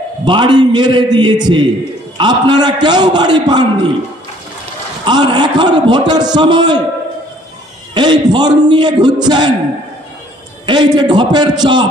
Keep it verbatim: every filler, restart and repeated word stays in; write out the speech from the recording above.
বাড়ি মেরে দিয়েছে, আপনারা কেউ বাড়ি পাননি। আর এখন ভোটের সময় এই ফর্ম নিয়ে ঘুরছেন, এই যে ঢপের চপ।